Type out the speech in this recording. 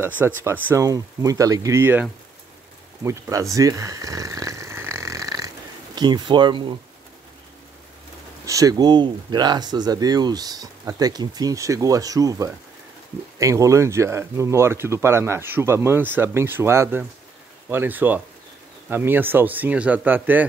Satisfação, muita alegria, muito prazer que informo, chegou, graças a Deus, até que enfim chegou a chuva em Rolândia, no norte do Paraná. Chuva mansa, abençoada. Olhem só, a minha salsinha já está até